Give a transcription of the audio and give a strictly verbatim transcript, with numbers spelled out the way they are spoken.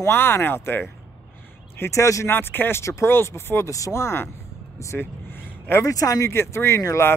Swine out there. He tells you not to cast your pearls before the swine. You see, every time you get three in your life,